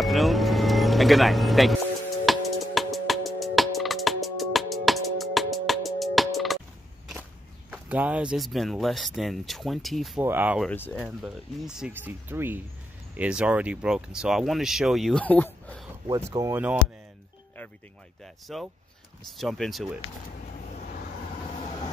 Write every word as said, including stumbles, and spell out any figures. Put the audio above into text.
Afternoon and good night. Thank you. Guys, it's been less than twenty-four hours and the E sixty-three is already broken. So I want to show you what's going on and everything like that. So let's jump into it.